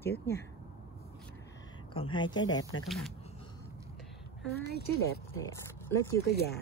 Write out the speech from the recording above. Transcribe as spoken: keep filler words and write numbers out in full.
Trước nha. Còn hai trái đẹp nè các bạn. Hai trái đẹp thì nó chưa có già.